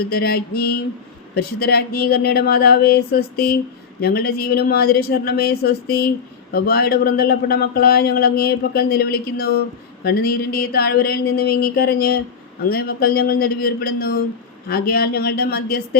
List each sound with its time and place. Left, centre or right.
0.1 s speech: left